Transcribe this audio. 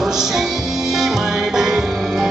She may be.